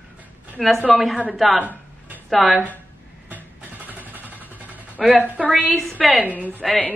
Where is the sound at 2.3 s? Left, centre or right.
Centre.